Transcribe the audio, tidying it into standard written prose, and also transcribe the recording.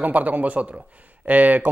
Comparto con vosotros.